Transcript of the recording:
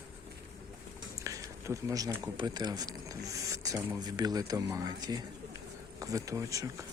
Тут можна купити в цьому в білетоматі квиточок.